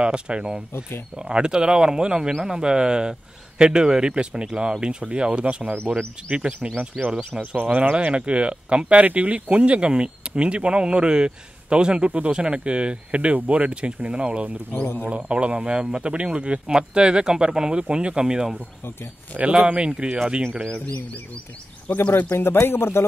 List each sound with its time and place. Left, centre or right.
0.0 s speech: right
14.7 s speech: left
15.0 s speech: right
19.3 s speech: right
22.0 s speech: left